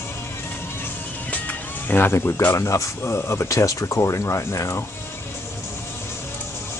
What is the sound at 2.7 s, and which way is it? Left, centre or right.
Speech, left.